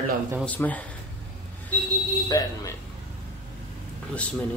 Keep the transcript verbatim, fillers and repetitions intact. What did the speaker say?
डालते हैं उसमें, पैन में, उसमें नहीं।